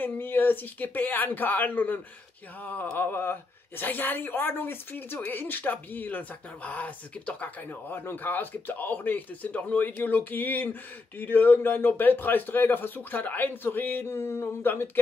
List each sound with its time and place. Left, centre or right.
0.0 s a woman's voice: left